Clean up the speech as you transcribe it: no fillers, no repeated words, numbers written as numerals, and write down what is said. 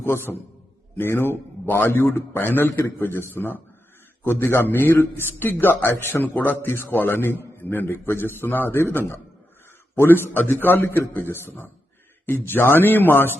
కోసం నేను బాలీవుడ్ ప్యానెల్ కి రిక్వెస్ట్ చేస్తున్నా, కొద్దిగా మీరు స్ట్రిక్ట్ గా యాక్షన్ కూడా తీసుకోవాలని నేను రిక్వెస్ట్ చేస్తున్నా. అదేవిధంగా పోలీస్ అధికారులకి రిక్వెస్ట్ చేస్తున్నా, ఈ జానీ మాస్టర్.